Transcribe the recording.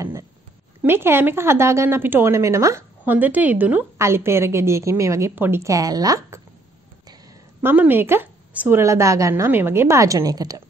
මේ කෑම එක හදාගන්න අපිට ඕන වෙනවා හොඳට ඉදුණු අලිපේර ගෙඩියකින් මේ වගේ පොඩි කෑල්ලක්. මම මේක සූරලා දාගන්නවා මේ වගේ භාජනයකට.